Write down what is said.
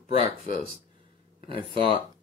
Breakfast. And I thought,